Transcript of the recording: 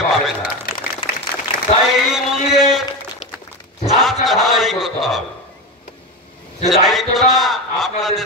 পাবেন না। তাই এই মন্দিরে ছাদটা ঢালাই করতে হবে, সে দায়িত্বটা আপনাদের।